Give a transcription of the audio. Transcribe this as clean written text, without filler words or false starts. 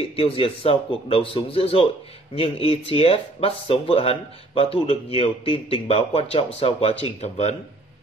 Tiêu diệt sau cuộc đấu súng dữ dội, nhưng ETF bắt sống vợ hắn và thu được nhiều tin tình báo quan trọng sau quá trình thẩm vấn.